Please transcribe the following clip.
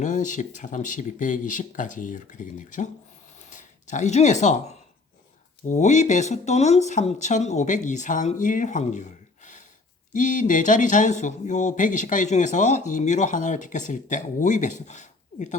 10, 4, 3, 12, 120까지 이렇게 되겠네요. 그죠? 자, 이 중에서 5의 배수 또는 3500 이상일 확률. 이 네 자리 자연수, 요 120가지 중에서 임의로 하나를 택했을 때 5의 배수. 일단